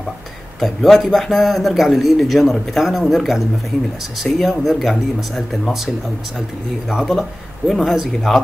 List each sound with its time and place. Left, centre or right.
0.6 s a man's voice: centre
6.9 s a man's voice: centre